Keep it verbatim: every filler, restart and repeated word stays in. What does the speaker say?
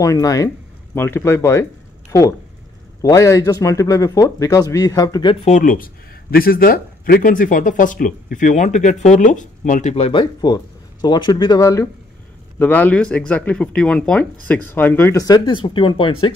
point nine multiply by four. Why I just multiply by four? Because we have to get four loops. This is the frequency for the first loop. If you want to get four loops, multiply by four. So what should be the value? The value is exactly fifty-one point six. I am going to set this fifty-one point six.